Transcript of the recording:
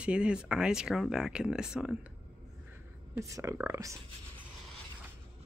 See his eyes grown back in this one. It's so gross.